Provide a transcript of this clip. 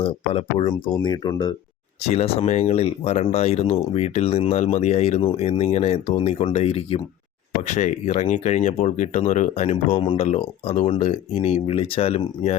പലപ്പോഴും തോന്നിയിട്ടുണ്ട്. ചില സമയങ്ങളിൽ വരണ്ടായിരുന്നു, വീട്ടിൽ നിന്നാൽ മതിയായിരുന്നു എന്നിങ്ങനെ തോന്നിക്കൊണ്ടേയിരിക്കും. പക്ഷേ ഇറങ്ങിക്കഴിഞ്ഞപ്പോൾ കിട്ടുന്നൊരു അനുഭവമുണ്ടല്ലോ, അതുകൊണ്ട് ഇനി വിളിച്ചാലും ഞാൻ.